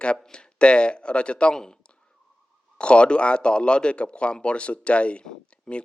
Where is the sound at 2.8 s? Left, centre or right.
Left.